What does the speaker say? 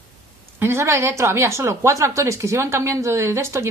En esa obra de teatro había solo cuatro actores que se iban cambiando de esto y